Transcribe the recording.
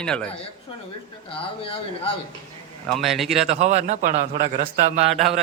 Final જ. 120% આવી આવીને આવી. અમે નીકળ્યા તો સવાર ના, પણ થોડાક રસ્તામાં ડાવરા.